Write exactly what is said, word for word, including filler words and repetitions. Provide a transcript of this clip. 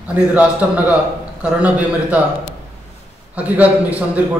అనేది రాష్ట్రం నగా కరోనా బేమరిత హకీగత్ మీకు సందిర్.